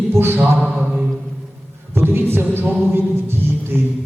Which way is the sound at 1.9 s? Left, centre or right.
Right.